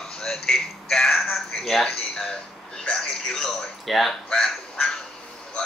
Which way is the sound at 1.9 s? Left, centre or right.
Centre.